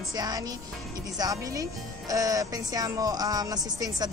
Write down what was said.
Anziani, i disabili, pensiamo a un'assistenza.